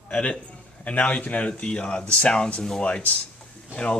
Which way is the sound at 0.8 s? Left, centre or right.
Left.